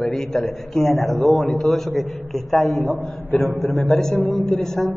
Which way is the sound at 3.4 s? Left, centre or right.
Right.